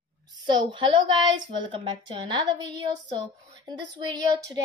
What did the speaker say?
So hello guys, welcome back to another video. So in this video today